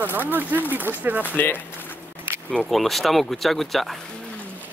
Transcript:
何の準備もしてなくて。ね。もうこの下もぐちゃぐちゃ。